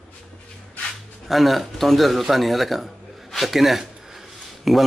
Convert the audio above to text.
عندنا tendeur لوطاني هذاك فكيناه. قبل.